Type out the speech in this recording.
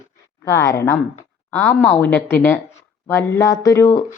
കാരണം ആ മൗനത്തിന് വല്ലാത്തൊരു.